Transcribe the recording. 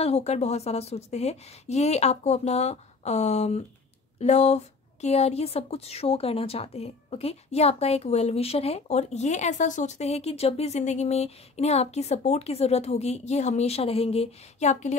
होकर बहुत ज़्यादा सोचते हैं। ये आपको अपना लव, केयर, ये सब कुछ शो करना चाहते हैं। ओके, ये आपका एक वेल विशर है और ये ऐसा सोचते हैं कि जब भी ज़िंदगी में इन्हें आपकी सपोर्ट की ज़रूरत होगी ये हमेशा रहेंगे, ये आपके लिए।